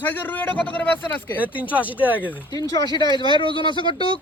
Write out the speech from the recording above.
সাইজের রুই এটা কত করে বেচছেন আজকে? 380 টাকা কেজি। 380 টাকা কেজি। ভাই, ওজন আছে কতটুক?